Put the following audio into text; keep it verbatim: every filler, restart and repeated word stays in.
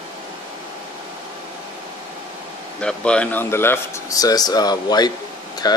That button on the left says uh, wipe cache.